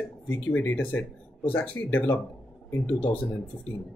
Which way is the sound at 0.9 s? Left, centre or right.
Left.